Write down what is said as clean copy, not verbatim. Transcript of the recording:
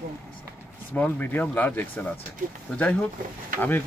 Small, medium, large, Excel আছে। তো যাই হোক, আমি।